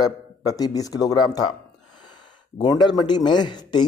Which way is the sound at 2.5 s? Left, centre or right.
Centre.